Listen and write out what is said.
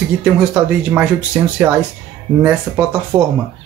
Ter um resultado aí de mais de R$ 800 nessa plataforma.